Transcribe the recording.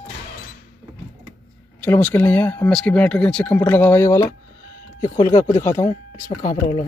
चलो मुश्किल नहीं है। अब मैं इसकी बैटरी के नीचे कंप्यूटर लगा हुआ है ये वाला, ये खोल कर आपको दिखाता हूँ इसमें कहाँ प्रॉब्लम है।